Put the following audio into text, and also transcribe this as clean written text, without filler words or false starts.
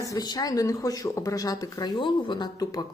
Звичайно, не хочу ображати Крайолу, вона тупо.